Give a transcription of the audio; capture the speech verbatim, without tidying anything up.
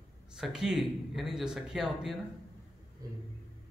सखी यानी जो सखियां होती है ना।